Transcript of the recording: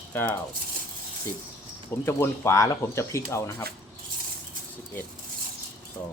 9 10ผมจะวนขวาแล้วผมจะพลิกเอานะครับ 11 2